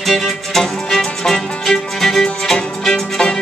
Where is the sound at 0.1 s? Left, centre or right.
Centre.